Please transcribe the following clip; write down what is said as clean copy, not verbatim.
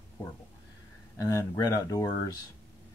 Horrible. And then Great Outdoors.